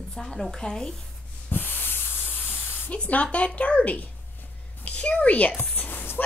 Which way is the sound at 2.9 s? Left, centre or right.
Left.